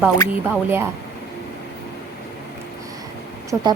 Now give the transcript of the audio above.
बाहुली, बाहुल्या, छोट्या.